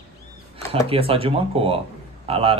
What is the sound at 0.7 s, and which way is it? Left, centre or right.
A man's voice, centre.